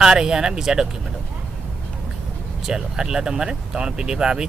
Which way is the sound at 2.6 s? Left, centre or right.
Centre.